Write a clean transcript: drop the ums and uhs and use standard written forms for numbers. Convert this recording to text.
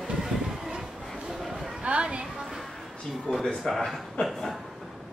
ああね。信仰ですから。